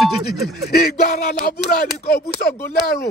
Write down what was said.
Ìgbára làbúrò ẹnìkan òbúṣọ̀gọ́ lẹ́rùn.